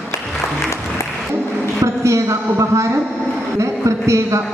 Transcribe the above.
പ്രത്യേക ഉപഹാരം, പ്രത്യേക.